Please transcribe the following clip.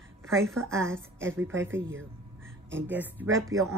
Pray for us as we pray for you. And just wrap your